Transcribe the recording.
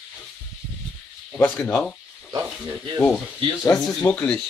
Was genau? Da, hier, Wo? Hier ist Das ist muckelig.